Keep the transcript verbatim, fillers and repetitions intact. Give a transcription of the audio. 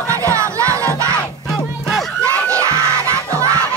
กระเดื่องเรื่องลือไกล เล่นกีฬานั้นสุภาพ